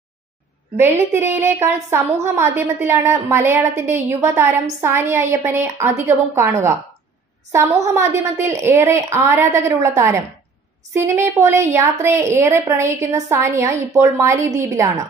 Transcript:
വെള്ളിത്തിരയിലേക്കാൾ സമൂഹ മാധ്യമത്തിലാണ് മലയാളത്തിന്റെ യുവതാരം സാനിയ അയ്യപ്പനെ അധികവും കാണുക. സമൂഹ മാധ്യമത്തിൽ ഏറെ ആരാധകരുള്ള താരം. സിനിമയെ പോലെ യാത്രയെ ഏറെ പ്രണയിക്കുന്ന സാനിയ ഇപ്പോൾ മാലിദ്വീപിലാണ്.